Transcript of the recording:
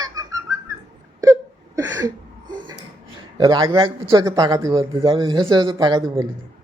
রাগ রাগ চোখে তাকাতে বলতেছি, আমি হেসে হেসে তাকাতে বলি।